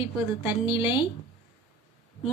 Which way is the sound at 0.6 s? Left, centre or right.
Centre.